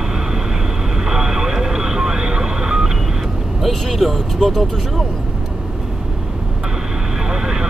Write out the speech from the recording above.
Ouais, Gilles, tu m'entends toujours?